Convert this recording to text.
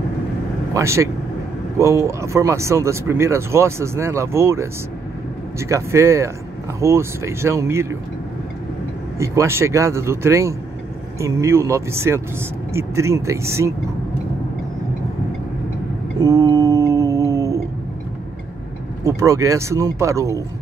Com a formação das primeiras roças, né, lavouras de café, arroz, feijão, milho, e com a chegada do trem em 1935, o progresso não parou.